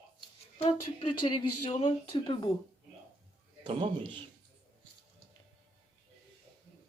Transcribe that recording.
Ha, tüplü televizyonun tüpü bu. Tamam mıyız?